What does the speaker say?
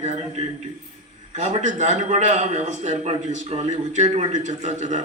Guarantee ఏంటి? కాబట్టి దాన్ని కూడా వ్యవస్థ ఏర్పాటు చేసుకోవాలి. వచ్చేటువంటి చెత్త చెదారం.